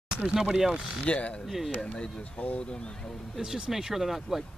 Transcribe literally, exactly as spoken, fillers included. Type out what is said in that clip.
There's nobody else. Yeah, Yeah, yeah. And they just hold them and hold them. It's just make sure they're not like.